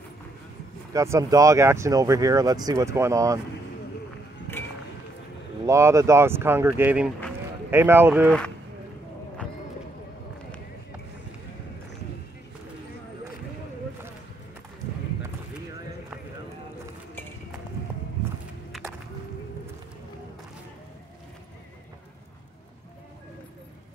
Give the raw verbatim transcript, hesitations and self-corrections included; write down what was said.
Got some dog action over here. Let's see what's going on. A lot of dogs congregating. Hey, Malibu.